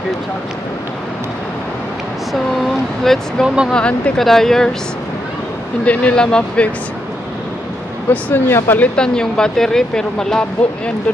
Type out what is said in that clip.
So, let's go mga anti-kadayers. Hindi nila ma-fix. Gusto niya palitan yung battery pero malabo yan doon.